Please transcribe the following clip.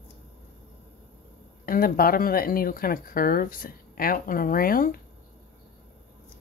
And the bottom of that needle kind of curves out and around.